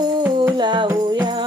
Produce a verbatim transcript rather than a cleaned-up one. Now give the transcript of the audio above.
लावूया.